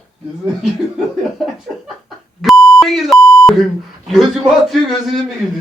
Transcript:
Gözüme girdi. Girdi. Gözüme atıyor, gözüne mi girdi?